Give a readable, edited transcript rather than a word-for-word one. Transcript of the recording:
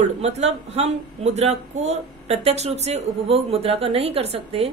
मतलब हम मुद्रा को प्रत्यक्ष रूप से उपभोग मुद्रा का नहीं कर सकते।